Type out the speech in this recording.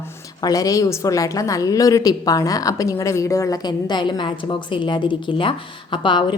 വളരെ യൂസ്ഫുൾ ആയിട്ടുള്ള നല്ലൊരു ടിപ്പാണ്. അപ്പോൾ നിങ്ങളുടെ വീടുകളിലൊക്കെ എന്തായാലും മാച്ച് ബോക്സ് ഇല്ലാതിരിക്കില്ല. അപ്പോൾ ആ ഒരു